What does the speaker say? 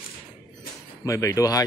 17 đô 2.